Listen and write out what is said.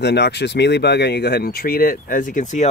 The noxious mealybug, I'm gonna go ahead and treat it. As you can see,